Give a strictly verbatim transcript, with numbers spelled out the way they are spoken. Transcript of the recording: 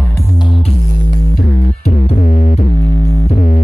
(no speech)